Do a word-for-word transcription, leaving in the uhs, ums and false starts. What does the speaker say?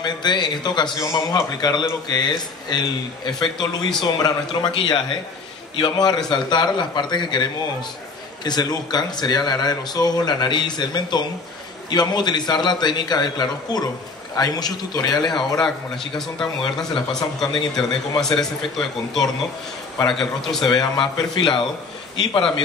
En esta ocasión vamos a aplicarle lo que es el efecto luz y sombra a nuestro maquillaje y vamos a resaltar las partes que queremos que se luzcan, sería la área de los ojos, la nariz, el mentón, y vamos a utilizar la técnica del claro oscuro. Hay muchos tutoriales ahora, como las chicas son tan modernas, se las pasan buscando en internet cómo hacer ese efecto de contorno para que el rostro se vea más perfilado. Y para mí